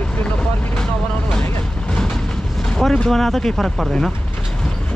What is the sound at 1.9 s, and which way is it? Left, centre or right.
Vehicle, left.